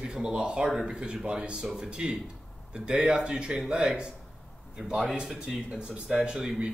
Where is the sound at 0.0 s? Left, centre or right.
Centre.